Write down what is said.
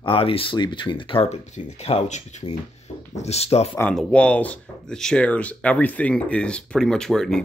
Obviously, between the carpet, between the couch, between the stuff on the walls, the chairs, everything is pretty much where it needs.